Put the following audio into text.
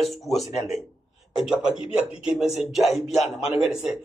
School ɔsi dɛn dɛn. Agyapadeɛ bi a PK Mensah gyae bi a ne ma no hwɛ ne sɛ.